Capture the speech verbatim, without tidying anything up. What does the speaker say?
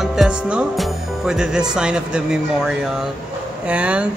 Contest, no, for the design of the memorial. And